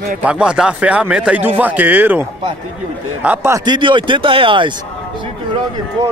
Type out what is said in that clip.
Pra guardar a ferramenta aí do vaqueiro. A partir de 80. A partir de R$ 80. Cinturão de couro.